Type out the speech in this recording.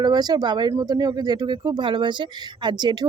ভালোবাসে, ওর বাবাইয়ের মতনই ওকে জেঠুকে খুব ভালোবাসে। আর জেঠু।